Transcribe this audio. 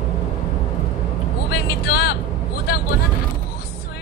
500m 앞 오당번 하다.